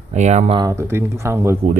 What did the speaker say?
Anh em tự tin cứ phang 10 củ.